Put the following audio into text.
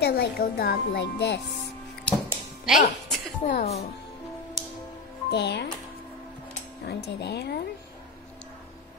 A Lego dog like this. Ay! So, there, onto there.